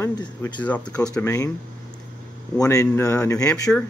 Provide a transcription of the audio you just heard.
Which is off the coast of Maine, one in New Hampshire,